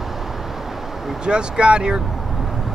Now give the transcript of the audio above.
We just got here.